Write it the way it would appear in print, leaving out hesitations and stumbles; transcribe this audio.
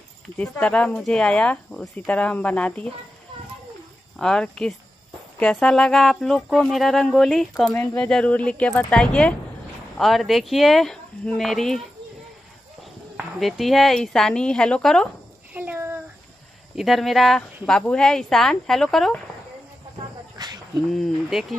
जिस तरह मुझे आया उसी तरह हम बना दिए। और कैसा लगा आप लोग को मेरा रंगोली, कमेंट में ज़रूर लिख के बताइए। और देखिए मेरी बेटी है ईशानी, हेलो करो। हेलो। इधर मेरा बाबू है ईशान, हेलो करो। देख।